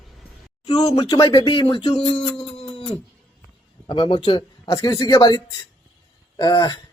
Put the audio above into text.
মুলচু, মুলচু my baby, মুলচু। আমার মুলচু আজকে হয়েছে গিয়া বাড়িত।